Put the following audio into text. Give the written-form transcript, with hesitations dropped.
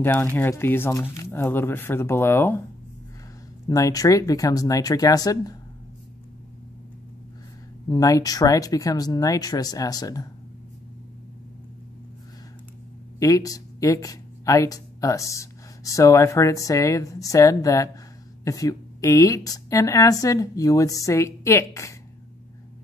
Down here at these on a little bit further below. Nitrate becomes nitric acid. Nitrite becomes nitrous acid. Ate, ick, ite, us. So I've heard it said that if you ate an acid, you would say ick.